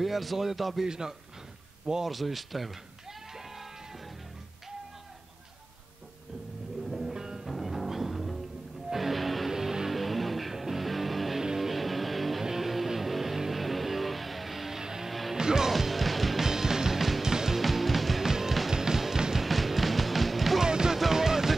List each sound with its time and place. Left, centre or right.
0.0 s speech: centre
0.8 s speech: centre
2.0 s bleat: centre
6.9 s music: centre
9.5 s music: centre
15.7 s music: centre
17.6 s music: centre
19.4 s music: centre
20.6 s music: centre